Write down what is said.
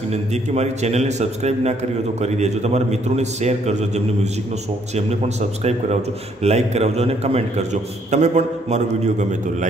વિનંતી કે મારી ચેનલને સબસ્ક્રાઈબ ના કરી હોય તો કરી દેજો. તમારા મિત્રોને શેર કરજો, જેમને મ્યુઝિકનો શોખ છે એમને પણ સબસ્ક્રાઈબ કરાવજો, લાઇક કરાવજો અને કમેન્ટ કરજો. તમે પણ મારો વિડીયો ગમે તો લાઇક.